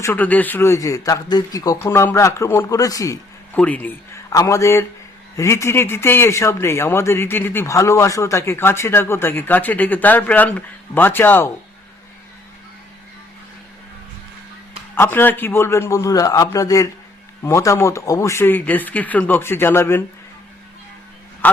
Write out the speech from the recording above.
ছোট দেশ রয়েছে, তাদের কি কখনো আমরা আক্রমণ করেছি? করিনি। আমাদের রীতিনীতিতেই এসব নেই। আমাদের রীতিনীতি ভালোবাসো, তাকে কাছে ডাকো, তাকে কাছে ডেকে তার প্রাণ বাঁচাও। আপনারা কি বলবেন বন্ধুরা? আপনাদের মতামত অবশ্যই ডেসক্রিপশন বক্সে জানাবেন।